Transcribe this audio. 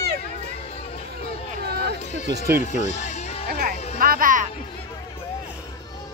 Just 2 to 3. Okay, my bad.